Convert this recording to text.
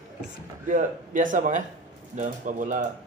Dia biasa, Bang, ya, dalam sepak bola.